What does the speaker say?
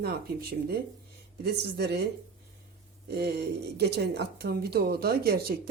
Ne yapayım şimdi? Bir de sizlere geçen attığım videoda gerçekten.